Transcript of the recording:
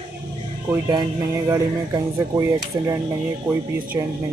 कोई डेंट नहीं है गाड़ी में, कहीं से कोई एक्सीडेंट नहीं है, कोई पीस चेंज नहीं।